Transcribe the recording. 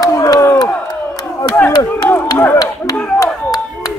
Uno.